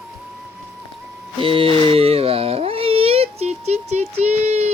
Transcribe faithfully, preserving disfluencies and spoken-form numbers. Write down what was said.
এ বাবা, ই চি চি চি চি।